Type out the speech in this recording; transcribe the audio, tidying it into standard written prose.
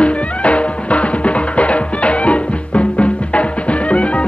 (no speech)